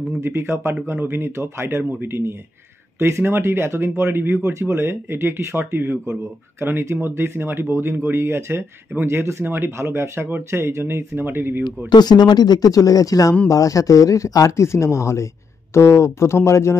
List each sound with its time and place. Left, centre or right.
0.1 s speech: right
11.9 s speech: left